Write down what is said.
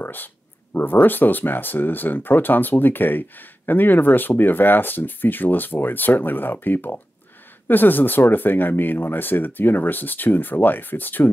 Reverse those masses, and protons will decay, and the universe will be a vast and featureless void, certainly without people. This is the sort of thing I mean when I say that the universe is tuned for life. It's tuned